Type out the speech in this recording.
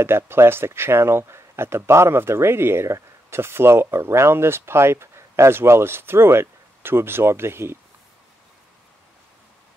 That plastic channel at the bottom of the radiator to flow around this pipe as well as through it to absorb the heat.